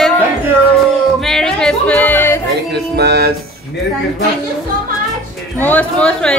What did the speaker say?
Thank you. Merry Christmas. Merry Christmas. Merry Christmas. Thank you so much. Most, most.